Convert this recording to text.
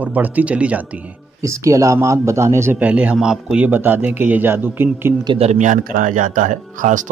और बढ़ती चली जाती हैं। इसकी अलामात बताने से पहले हम आपको ये बता दें कि ये जादू किन किन के दरमियान कराया जाता है। ख़ास।